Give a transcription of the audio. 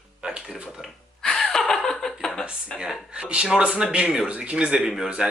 Belki telif atarım. Bilemezsin yani. İşin orasını bilmiyoruz. İkimiz de bilmiyoruz. Yani.